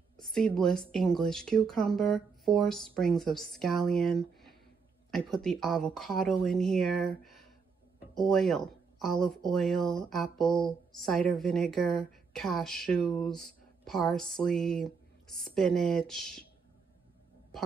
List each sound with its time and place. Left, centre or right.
0.2 s speech: centre